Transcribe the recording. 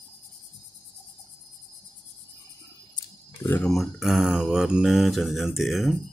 Jangan warna cantik-cantik ya.